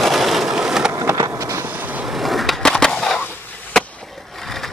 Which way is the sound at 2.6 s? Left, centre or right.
Centre.